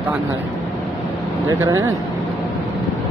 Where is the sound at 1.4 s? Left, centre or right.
Right.